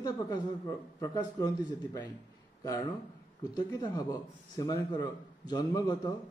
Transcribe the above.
ପ୍ରକାଶ କରନ୍ତି ସେଥିପାଇଁ, କାରଣ କୃତଜ୍ଞତା ଭାବ ସେମାନଙ୍କର ଜନ୍ମଗତ।